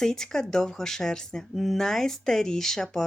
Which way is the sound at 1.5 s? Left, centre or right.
Centre.